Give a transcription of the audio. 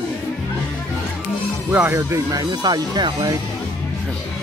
We out here deep, man. This how you count, man.